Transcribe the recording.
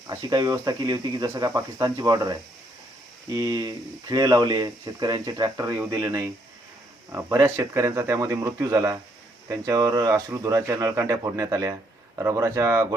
अशी काही व्यवस्था केली होती की जसं का पाकिस्तानची बॉर्डर आहे, की खिळे लावले, शेतकऱ्यांचे ट्रॅक्टर येऊ दिले नाही. बऱ्याच शेतकऱ्यांचा त्यामध्ये मृत्यू झाला. त्यांच्यावर अश्रुधुराच्या नळकांड्या फोडण्यात आल्या, रबराच्या.